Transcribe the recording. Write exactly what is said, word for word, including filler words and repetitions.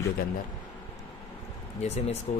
Video के अंदर। जैसे मैं इसको।